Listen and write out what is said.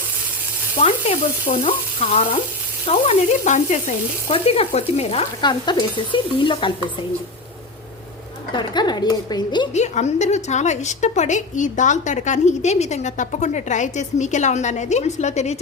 1 table spoon కారం. Stove అనేది బంద్ చేసేయండి. కొద్దిగా కొత్తిమీర అంతా వేసేసి దీనిలో కలిపేసేయండి. తడక రెడీ అయిపోయింది. ఇది అందరూ చాలా ఇష్టపడే ఈ దాల్ తడకాని ఇదే విధంగా తప్పకుండా ట్రై చేసి మీకు ఎలా ఉందనేది తెలియ.